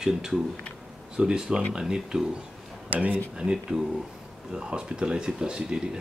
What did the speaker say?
Too. So this one I need to hospitalize it to sedate it.